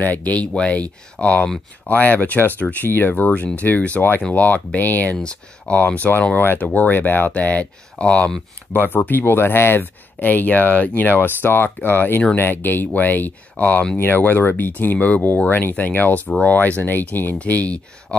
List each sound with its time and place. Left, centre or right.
0.0 s speech: left
6.3 s speech: left